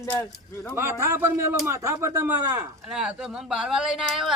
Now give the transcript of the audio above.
માથા પર મેલો, માથા પર તમારા. અરે આ તો મમ બારવા લઈને આવ્યો.